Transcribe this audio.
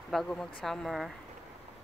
Bago mag-summer.